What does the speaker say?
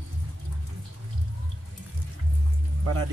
Para.